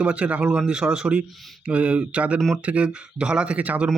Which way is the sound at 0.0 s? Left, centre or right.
Right.